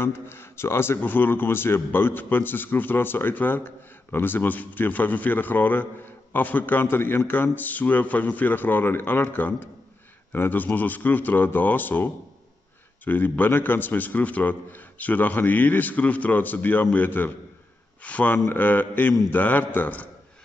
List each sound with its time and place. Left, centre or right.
0.0 s speech: left